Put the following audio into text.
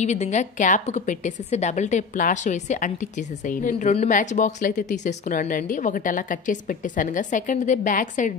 ఈ విధంగా క్యాప్ కు పెట్టేసేసి డబుల్ టేప్ ప్లాష్ వేసి అంటించేసేసేయండి. నేను 2 మ్యాచ్ బాక్స్లు అయితే తీసేసుకున్నాను అండి. ఒకటి అలా కట్ చేసి పెట్టేశాను. Second they back side.